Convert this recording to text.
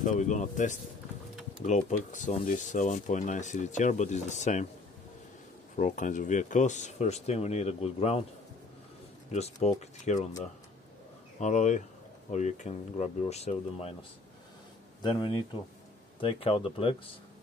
So we're gonna test glow plugs on this 1.9 CDTR, but it's the same for all kinds of vehicles. First thing, we need a good ground. Just poke it here on the alloy, or you can grab yourself the minus. Then we need to take out the plugs.